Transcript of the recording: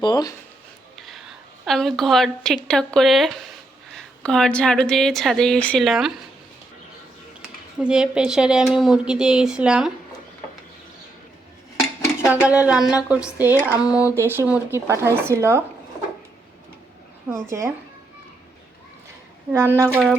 আমি ঘর ঠিকঠাক করে ঘর ঝাড়ু দিয়ে ছাদে গেছিলাম। যে প্রেশারে আমি মুরগি দিয়ে গেছিলাম। সকালে রান্না করছি, আম্মু দেশি মুরগি পাঠাইছিল। এই যে রান্না করার।